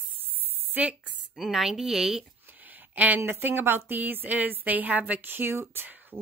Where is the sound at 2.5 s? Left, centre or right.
Right.